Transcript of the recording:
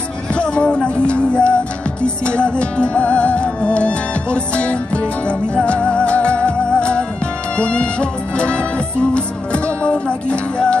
Como una guía, quisiera de tu mano por siempre caminar. Con el rostro de Jesús como una guía.